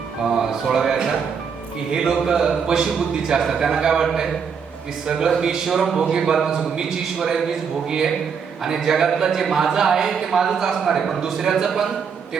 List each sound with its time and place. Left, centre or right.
0.3 s a man's voice: centre
5.0 s a man's voice: centre